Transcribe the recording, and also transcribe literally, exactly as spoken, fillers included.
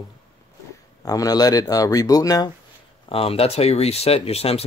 I'm gonna let it uh, reboot now. Um, that's how you reset your Samsung.